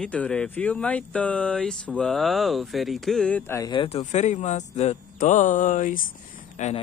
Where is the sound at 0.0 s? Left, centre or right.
Centre.